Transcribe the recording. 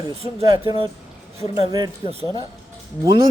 Zaten o fırına verdikten sonra Bunun.